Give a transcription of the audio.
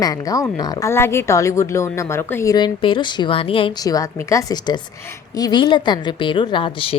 Man గా ఉన్నారు. అలాగే టాలీవుడ్ లో ఉన్న మరొక హీరోయిన్ పేరు శివాని అండ్ శివాత్మిక సిస్టర్స్. ఈ వీళ్ళ తండ్రి పేరు రాజశేఖర్.